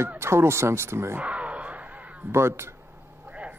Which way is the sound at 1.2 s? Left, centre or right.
Centre.